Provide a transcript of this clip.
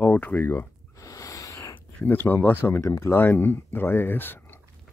Outrigger. Ich bin jetzt mal im Wasser mit dem kleinen 3S.